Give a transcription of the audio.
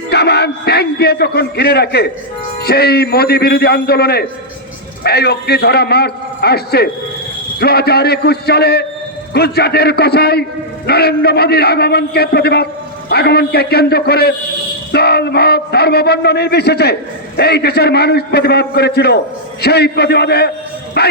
কামান ট্যাঙ্ক দিয়ে যখন ঘিরে রাখে, সেই মোদী বিরোধী আন্দোলনে এই অগ্নিঝরা মার্চ আসছে। 2021 সালে গুজরাটের কসাই নরেন্দ্র মোদীর আগমনকে কেন্দ্র করে দল, মত, ধর্ম, বর্ণ নির্বিশেষে এই দেশের মানুষ প্রতিবাদ করেছিল। সেই প্রতিবাদে।